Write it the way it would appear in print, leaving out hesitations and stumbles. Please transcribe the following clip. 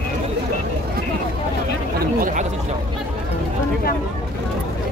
我哋下一個先。